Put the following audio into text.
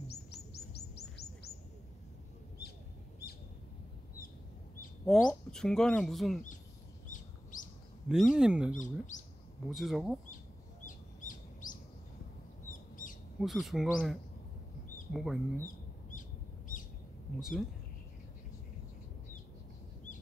어? 중간에 무슨 링이 있네, 저기. 뭐지 저거? 호수 중간에 뭐가 있네. 뭐지?